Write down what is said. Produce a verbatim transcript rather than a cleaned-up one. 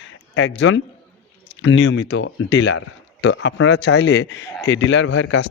একজন নিয়মিত ডিলার। তো আপনারা চাইলে এই ডিলার ভাইয়ের কাছ।